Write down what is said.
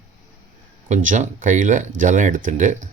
கொஞ்சம் கையில் ஜலம் எடுத்துட்டு.